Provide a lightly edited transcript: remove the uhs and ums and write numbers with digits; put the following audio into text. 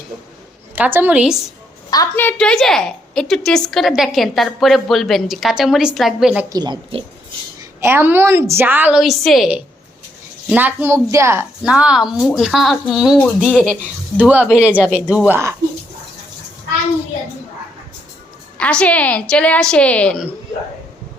কাঁচামরিচ আপনি একটু এই যে একটু টেস্ট করে দেখেন, তারপরে বলবেন যে কাঁচামরিচ লাগবে না কি লাগবে। এমন জাল হইছে, নাক মুখ দেয়া না, নাক মুখ দিয়ে ধোঁয়া বেড়ে যাবে, ধোঁয়া। আসেন, চলে আসেন।